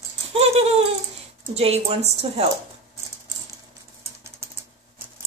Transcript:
Jay wants to help.